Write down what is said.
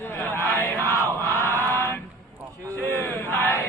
ไทยห้าวหาญ ชื่อไทย